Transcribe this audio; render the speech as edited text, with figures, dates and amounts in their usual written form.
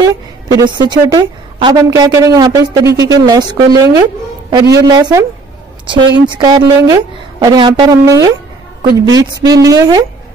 फिर उससे छोटे। अब हम क्या करेंगे, यहाँ पर इस तरीके के लेस को लेंगे और ये लेस हम 6 इंच का लेंगे और यहाँ पर हमने ये कुछ बीड्स भी लिए हैं।